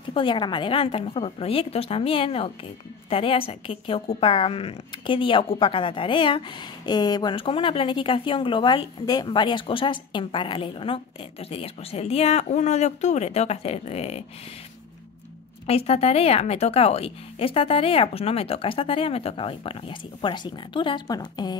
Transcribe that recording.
Tipo diagrama de Gantt, a lo mejor por proyectos también, o qué tareas, qué ocupa, qué día ocupa cada tarea. Bueno, es como una planificación global de varias cosas en paralelo, ¿no? Entonces dirías, pues el día 1 de octubre tengo que hacer esta tarea, me toca hoy. Esta tarea, pues no me toca. Esta tarea me toca hoy. Bueno, y así, por asignaturas. Bueno,